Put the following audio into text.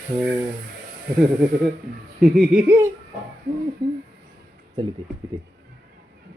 हो. चल इथे इथे.